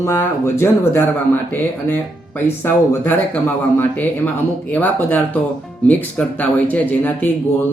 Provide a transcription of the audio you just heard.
વજન વધારવા માટે અને પૈસાઓ વધારે કમાવા માટે એમાં અમુક એવા પદાર્થો મિક્સ કરતા હોય છે જેનાથી ગોળ.